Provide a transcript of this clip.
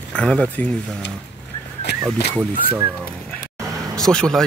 Another thing is, how do you call it? Social.